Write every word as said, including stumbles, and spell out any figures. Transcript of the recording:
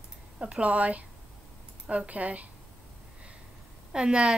Apply, okay. And then